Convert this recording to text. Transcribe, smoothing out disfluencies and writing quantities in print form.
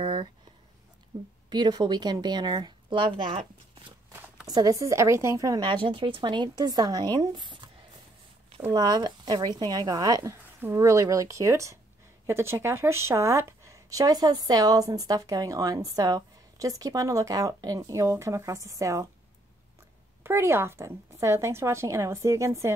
Beautiful weekend banner. Love that. So this is everything from Imagine 320 Designs. Love everything I got. Really, really cute. You have to check out her shop. She always has sales and stuff going on, so just keep on the lookout and you'll come across a sale pretty often. So thanks for watching, and I will see you again soon.